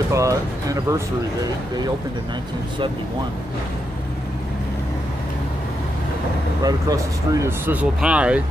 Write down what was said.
Anniversary. They opened in 1971. Right across the street is Sizzle Pie.